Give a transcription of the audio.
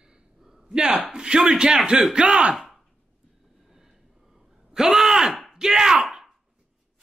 Now, show me channel 2. Come on! Come on! Get out!